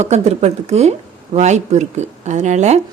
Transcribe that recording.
பக்கம் திருப்பறதுக்கு வாய்ப்பு இருக்குது. அதனால்.